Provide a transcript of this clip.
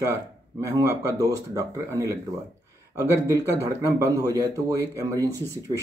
नमस्कार, मैं हूं आपका दोस्त डॉक्टर अनिल अग्रवाल। अगर दिल का धड़कना बंद हो जाए तो वो एक इमरजेंसी सिचुएशन।